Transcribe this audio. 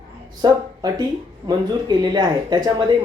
सब अटी मंजूर केलेल्या आहेत. त्याच्यामध्ये.